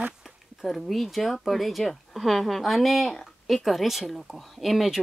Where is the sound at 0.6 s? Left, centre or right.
Centre.